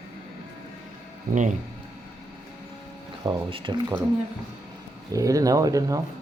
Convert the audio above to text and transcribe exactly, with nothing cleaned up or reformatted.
নেই, খাও, স্টার্ট করো। এটা নাও, এটা নাও।